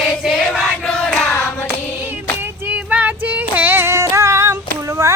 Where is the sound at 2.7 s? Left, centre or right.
Centre; by 4.6 s right.